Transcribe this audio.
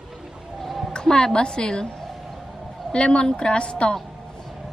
Khmer basil, lemongrass stalk.